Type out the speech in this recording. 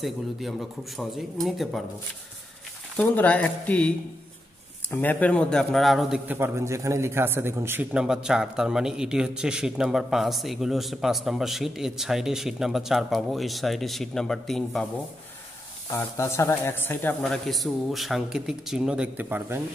এগুলো দিয়ে আমরা খুব সহজেই নিতে পারবো। তো বন্ধুরা, একটি ম্যাপের মধ্যে আপনারা আরও দেখতে পারবেন যে এখানে লেখা আছে দেখুন শীট নাম্বার 4, তার মানে এটি হচ্ছে শীট নাম্বার 5, এগুলো হচ্ছে 5 নাম্বার শীট। এর সাইডে শীট নাম্বার 4 পাবো, এর সাইডে শীট নাম্বার 3 পাবো। আর তাছাড়া এক সাইডে আপনারা কিছু সাংকেতিক চিহ্ন দেখতে পারবেন।